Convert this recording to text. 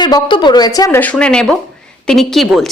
বক্তব্য রয়েছে, আমরা শুনে নেব তিনি কি বলছেন।